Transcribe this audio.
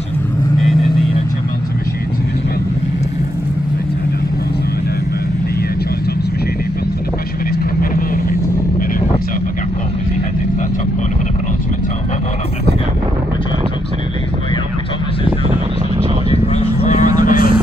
In the John Melton machines as well. Down the far side of the Charlie Thompson machine, he built under pressure, but he's come out of it and himself a gap up as he heads into that top corner for the penultimate time. One more lap left to go for Charlie Thompson, who leads the way. Alfie Thomas is now the one that's on the charging right the way.